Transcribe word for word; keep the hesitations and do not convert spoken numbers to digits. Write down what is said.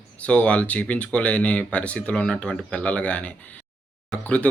So వాళ్ళు చూపించుకోలేని పరిస్థితిలో ఉన్నటువంటి పిల్లలు కానీ, ప్రకృతి.